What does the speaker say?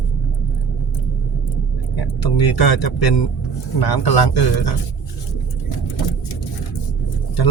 เนี่ยตรงนี้ก็จะเป็นน้ำกำลังเอ่อครับ